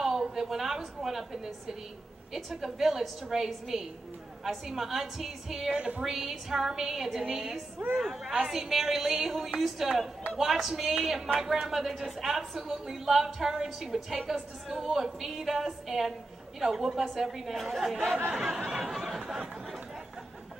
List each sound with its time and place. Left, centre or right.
0.0 s a woman's voice: centre
5.8 s speech: centre
6.1 s a woman's voice: centre